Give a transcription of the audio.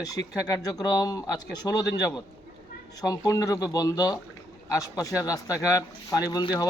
শিক্ষা কার্যক্রম আজকে 16 দিন যাবৎ সম্পূর্ণরূপে বন্ধ। আশপাশের রাস্তাঘাট পানিবন্দী হওয়া।